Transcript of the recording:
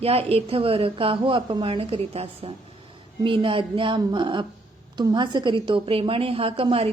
या येथवर काहो अपमान करितासा. मी न आज्ञा तुम्हास करीतो, प्रेमाने हाक मारितो.